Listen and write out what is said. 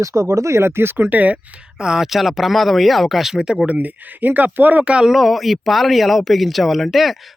తీసుకోకూడదు. ఇలా తీసుకుంటే చాలా ప్రమాదం అయ్యే అవకాశం అయితే కూడా ఉంది. ఇంకా పూర్వకాలంలో ఈ పాలని ఎలా ఉపయోగించేవాళ్ళంటే,